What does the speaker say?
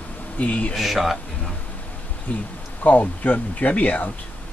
He shot, you know. He called Jebby out.